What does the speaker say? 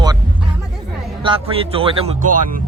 ด ลักพ่อใหญ่โจไว้แต่มื้อก่อน